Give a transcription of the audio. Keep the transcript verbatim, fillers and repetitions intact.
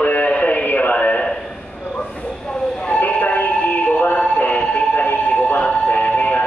で右側です。新蟹行きごばん線、新蟹行きごばん線、平安。